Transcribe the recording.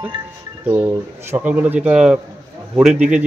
তো সকালবেলা যেটা ভোরের দিকে।